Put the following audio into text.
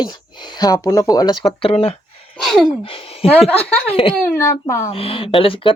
Hapon na po, alas 4 na. Kanina pa. Alas 4.